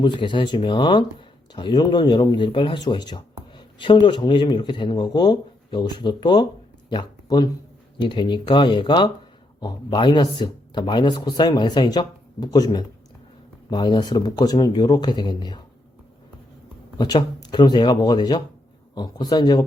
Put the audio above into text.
분수 계산해주면, 자, 이 정도는 여러분들이 빨리 할 수가 있죠. 최종적으로 정리해주면 이렇게 되는 거고, 여기서도 또 약분이 되니까 얘가 마이너스, 자, 마이너스 코사인 마이너스 사인이죠? 묶어주면 마이너스로 묶어주면 요렇게 되겠네요. 맞죠? 그러면서 얘가 뭐가 되죠? 코사인 제곱.